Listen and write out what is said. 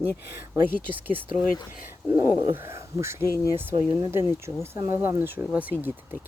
Ні логически строить, ну, мышление своє, ніде нічого. Саме головне, що у вас і діти такі.